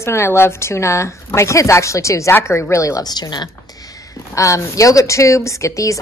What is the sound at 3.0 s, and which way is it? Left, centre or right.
Speech, left.